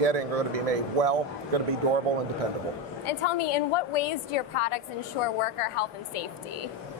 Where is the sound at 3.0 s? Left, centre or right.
Left.